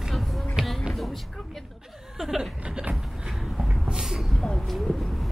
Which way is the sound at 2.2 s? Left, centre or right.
Centre.